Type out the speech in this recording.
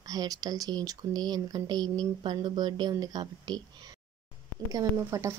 Hair style చేయించుకుంది, ఎందుకంటే evening పండు birthday ఉంది కాబట్టి. ఇంకా మేము ఫటాఫట్.